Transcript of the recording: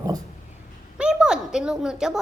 ไม่บ่นติลูกหนูจะบ่น